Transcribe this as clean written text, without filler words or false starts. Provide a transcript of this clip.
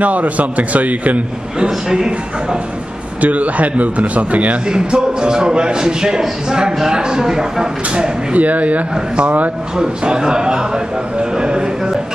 Nod or something so you can do a little head movement or something, yeah? You can talk to us while we're actually shit. His camera actually pick up front of his head. Yeah. All right.